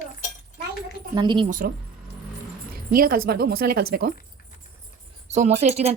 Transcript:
ನಂದಿನಿ ಮೊಸರು. ನೀರಲ್ಲಿ ಕಲಿಸ್ಬಾರ್ದು, ಮೊಸರಲ್ಲೇ ಕಲಿಸ್ಬೇಕು. ಸೊ ಮೊಸರು ಎಷ್ಟಿದೆ ಅಂತ.